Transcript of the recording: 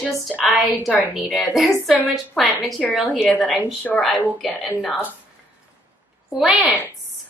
I don't need it. There's so much plant material here that I'm sure I will get enough plants.